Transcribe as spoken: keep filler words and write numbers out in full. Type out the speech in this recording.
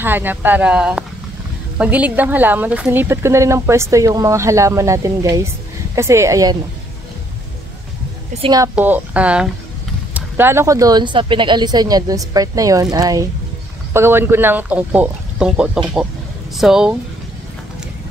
Hana para magdilig ng halaman. Tapos nilipat ko na rin ng pwesto yung mga halaman natin, guys. Kasi, ayan. Kasi nga po, ah, plano ko doon sa pinag-alisan niya doon sa part na yon ay pagawan ko ng tungko. Tungko, tungko. So,